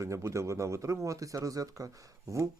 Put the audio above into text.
Буде вона витримуватися, розетка, в